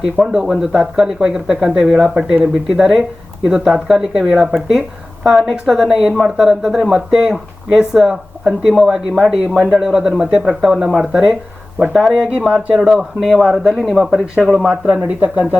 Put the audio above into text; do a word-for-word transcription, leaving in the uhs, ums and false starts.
ಹಾಕಿಕೊಂಡು ಒಂದು ತಾತ್ಕಾಲಿಕವಾಗಿರ್ತಕ್ಕಂಥ ವೇಳಾಪಟ್ಟಿಯನ್ನು ಬಿಟ್ಟಿದ್ದಾರೆ. ಇದು ತಾತ್ಕಾಲಿಕ ವೇಳಾಪಟ್ಟಿ. ನೆಕ್ಸ್ಟ್ ಅದನ್ನು ಏನು ಮಾಡ್ತಾರೆ ಅಂತಂದರೆ, ಮತ್ತೆ ಎಸ್ ಅಂತಿಮವಾಗಿ ಮಾಡಿ ಮಂಡಳಿಯವರು ಅದನ್ನು ಮತ್ತೆ ಪ್ರಕಟವನ್ನು ಮಾಡ್ತಾರೆ. ಒಟ್ಟಾರೆಯಾಗಿ ಮಾರ್ಚ್ ಎರಡನೇ ವಾರದಲ್ಲಿ ನಿಮ್ಮ ಪರೀಕ್ಷೆಗಳು ಮಾತ್ರ ನಡೀತಕ್ಕಂಥ.